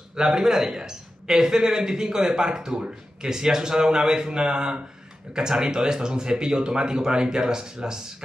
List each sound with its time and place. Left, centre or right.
0.1 s speech: centre